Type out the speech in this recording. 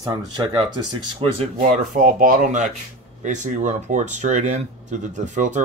Time to check out this exquisite waterfall bottleneck. Basically, we're going to pour it straight in through the filter.